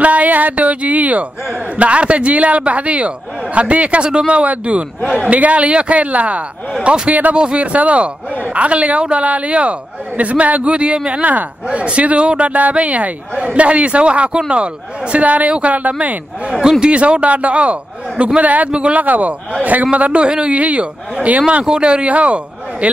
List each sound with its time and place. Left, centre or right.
0.0 s a man's voice: right
16.8 s a man's voice: right
18.7 s a man's voice: right
18.9 s a man's voice: right
21.6 s a man's voice: right